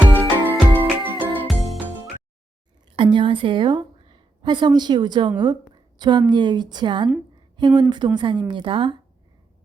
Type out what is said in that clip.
안녕하세요. 화성시 우정읍 조암리에 위치한 행운부동산입니다.